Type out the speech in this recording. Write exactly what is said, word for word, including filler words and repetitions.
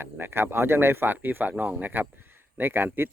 นะครับ เอาจังไดฝากพี่ฝากน้องนะครับ ในการติด